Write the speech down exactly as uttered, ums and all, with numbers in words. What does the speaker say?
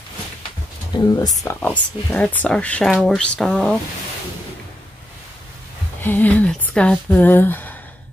In the stall. So that's our shower stall. And it's got the